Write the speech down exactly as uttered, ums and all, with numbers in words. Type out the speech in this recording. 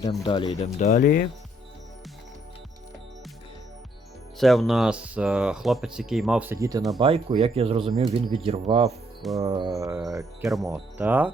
Йдемо далі, йдемо далі. Це в нас е, хлопець, який мав сидіти на байку. Як я зрозумів, він відірвав е, кермо. Так.